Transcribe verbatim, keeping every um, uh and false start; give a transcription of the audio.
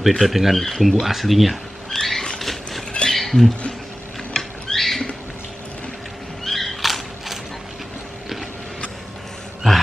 Beda dengan bumbu aslinya. Hmm. Ah.